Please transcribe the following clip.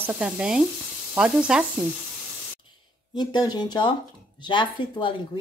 Também, pode usar sim. Então, gente, ó, já fritou a linguiça.